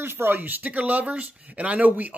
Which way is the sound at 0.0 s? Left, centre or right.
Right.